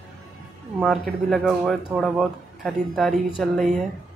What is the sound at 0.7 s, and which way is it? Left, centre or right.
Speech, centre.